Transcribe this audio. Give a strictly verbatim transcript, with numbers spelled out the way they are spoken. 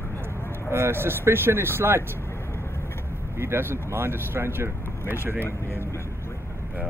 Uh, suspicion is slight. He doesn't mind a stranger measuring him and uh,